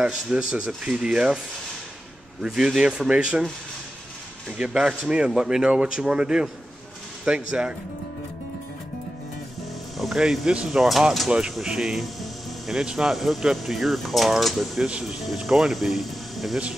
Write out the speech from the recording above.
Attach this as a PDF. Review the information and get back to me and let me know what you want to do. Thanks, Zach. Okay, this is our Hotflush machine, and it's not hooked up to your car, but it's going to be, and this is